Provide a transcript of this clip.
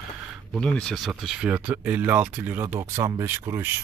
Bunun ise satış fiyatı 56 lira 95 kuruş.